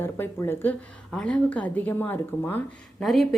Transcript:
கர்ப்பப்பை புழுக்கு அளவுக்கு அதிகமாக இருக்குமா. நிறைய பேர்.